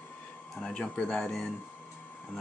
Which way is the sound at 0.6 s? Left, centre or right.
Centre.